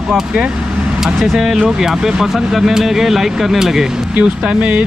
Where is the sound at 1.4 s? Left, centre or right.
Centre.